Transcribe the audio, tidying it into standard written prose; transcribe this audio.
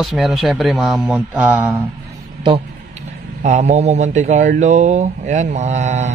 Meron syempre mga Momo Monte Carlo, ayan, mga